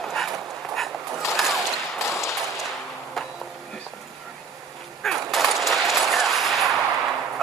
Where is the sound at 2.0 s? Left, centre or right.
Left.